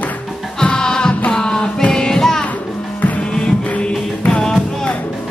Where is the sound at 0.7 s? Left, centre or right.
Centre.